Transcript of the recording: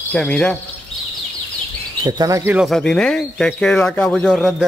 Que mira, que están aquí los satinés, que es que lo acabo yo de